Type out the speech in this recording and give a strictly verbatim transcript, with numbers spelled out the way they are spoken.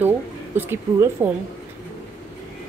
तो उसकी plural form.